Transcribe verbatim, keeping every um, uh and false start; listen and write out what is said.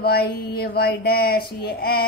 Y, ये Y dash, ये।